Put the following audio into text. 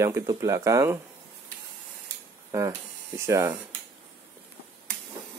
Yang pintu belakang, nah bisa.